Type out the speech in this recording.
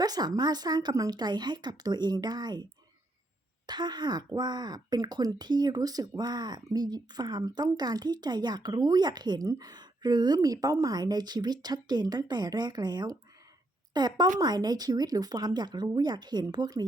ก็สามารถสร้างกำลังใจให้กับตัวเองได้ ถ้าหากว่าเป็นคนที่รู้สึกว่ามีความต้องการที่จะอยากรู้อยากเห็น หรือมีเป้าหมายในชีวิตชัดเจนตั้งแต่แรกแล้ว แต่เป้าหมายในชีวิตหรือความอยากรู้อยากเห็นพวกนี้